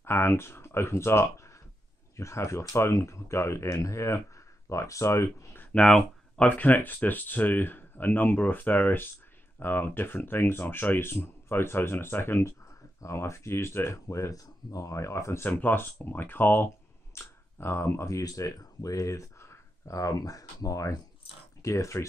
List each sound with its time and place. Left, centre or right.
0.0 s speech: left
5.8 s speech: centre
6.4 s speech: left
15.4 s speech: left